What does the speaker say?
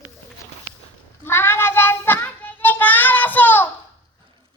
महाराजांचा जय जयकार असो.